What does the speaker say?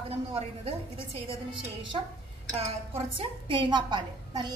എന്ന് പറയുന്നത് ഇത് ചെയ്തതിന് ശേഷം കുറച്ച് തേങ്ങാപ്പാൽ നല്ല.